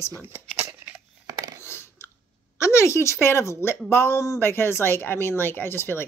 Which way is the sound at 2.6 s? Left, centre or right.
Left.